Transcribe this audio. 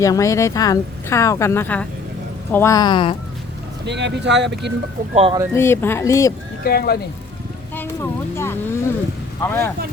ยังไม่ได้ทานข้าวกันนะคะ เพราะว่า นี่ไงพี่ชายเอาไปกินกกอกอะไร รีบฮะรีบ นี่แกงอะไรนี่ แกงหมูจ้ะ เอาไหม